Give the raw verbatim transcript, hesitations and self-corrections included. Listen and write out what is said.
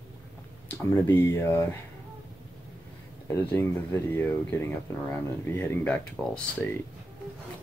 I'm gonna be uh, editing the video, getting up and around, and be heading back to Ball State.